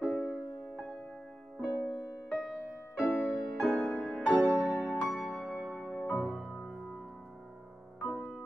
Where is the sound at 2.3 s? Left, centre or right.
Centre.